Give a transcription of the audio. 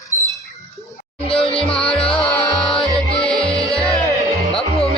દેવજી મહારાજ કી જય. બાપુ.